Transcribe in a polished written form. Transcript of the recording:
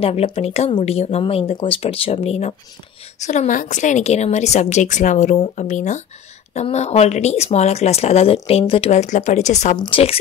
Develop பண்ணிக்க முடியும் நம்ம இந்த கோர்ஸ் படித்தோம் அப்படின்னா. ஸோ நம்ம மேக்ஸில் எனக்கு என்ன மாதிரி சப்ஜெக்ட்ஸ்லாம் வரும் அப்படின்னா, நம்ம ஆல்ரெடி ஸ்மாலர் கிளாஸில், அதாவது 10th 12th படித்த சப்ஜெக்ட்ஸ்.